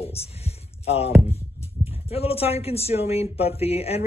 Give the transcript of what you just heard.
They're a little time consuming, but the end